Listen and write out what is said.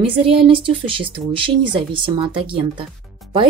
За реальностью, существующей независимо от агента.